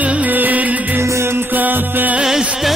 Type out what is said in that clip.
Bülbülüm kafeste.